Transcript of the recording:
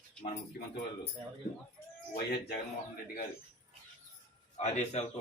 మన ముఖ్యమంత్రి వాళ్ళు వైఎస్ జగన్మోహన్ రెడ్డి గారి ఆదేశాలతో.